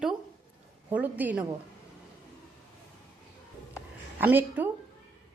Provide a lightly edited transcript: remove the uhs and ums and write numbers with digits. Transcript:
একটু হলুদ দিয়ে নেব। আমি একটু।